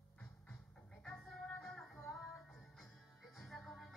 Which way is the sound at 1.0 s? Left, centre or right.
Centre.